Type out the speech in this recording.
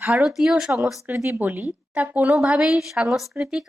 ভারতীয় সংস্কৃতি বলি, তা কোনোভাবেই সাংস্কৃতিক।